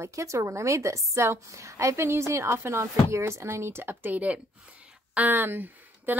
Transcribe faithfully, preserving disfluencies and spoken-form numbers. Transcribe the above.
My kids were when I made this. So I've been using it off and on for years and I need to update it. Um, then